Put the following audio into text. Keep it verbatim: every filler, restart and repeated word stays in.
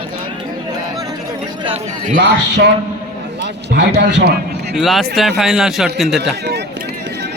Last shot, vital shot. Last time final shot কিন্তু এটা।